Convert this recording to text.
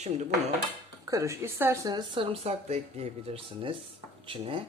Şimdi bunu karış. İsterseniz sarımsak da ekleyebilirsiniz içine.